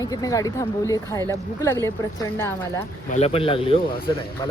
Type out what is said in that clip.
किती गाडी थांबवली आहे खायला, भूक लागली आहे प्रचंड आम्हाला. मला पण लागली हो, असं नाही मला.